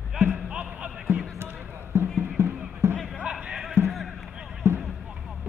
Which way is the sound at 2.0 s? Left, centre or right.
Right.